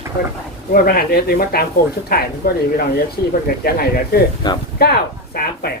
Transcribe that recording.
ว่าประหารเอสมาตามโค้งสุดท้ายมันก็ดีพี่น้อง FC เพิ่นก็เขียนให้ก็คือ ครับ 938